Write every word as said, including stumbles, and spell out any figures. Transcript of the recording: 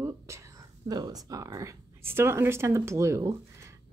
Those are. I still don't understand the blue.